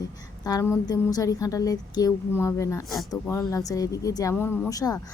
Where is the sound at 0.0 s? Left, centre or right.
Centre.